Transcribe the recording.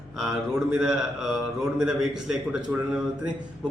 Road మీద vehicles లేకుండా చూడడం జరుగుతుంది.